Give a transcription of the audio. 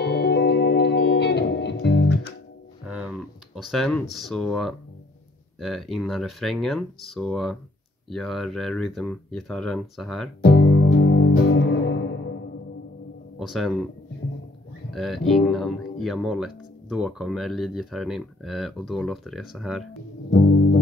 Och sen så innan refrängen så gör rhythm-gitarren så här. Och sen innan e-mollet, då kommer lead-gitarren in och då låter det så här.